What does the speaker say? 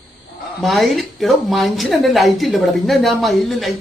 മയിൽ എടോ മനുഷ്യൻ എന്റെ ലൈറ്റ് ഇല്ല ഇവിടെ, പിന്നെ ഞാൻ മയിലിന് ലൈറ്റ്.